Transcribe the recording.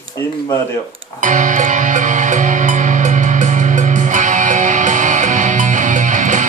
Immer der.